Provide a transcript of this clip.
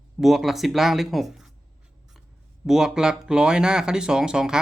บวกหลัก 10 ล่างเลข 6 บวกหลักร้อยหน้าครั้งที่ 2 2 ครั้ง